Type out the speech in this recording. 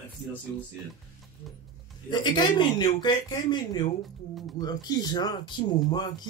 Enfliyansé osi. É ka i mennen'w pou, an ki jan, an ki moman,